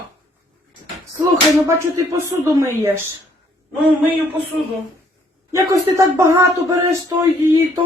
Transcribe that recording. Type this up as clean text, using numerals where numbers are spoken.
Слухай, ну бачу, ти посуду миєш. Ну, мию посуду. Якось ти так багато береш то її, то.